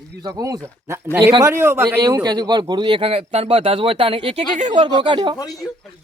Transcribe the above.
ગયું છે શું છે? નહીં પડ્યો બાકા. એ હું કે છે વરઘોડું એક તને બધા જ હોય તાને એક એક એક એક વરઘોડો કાઢ્યો.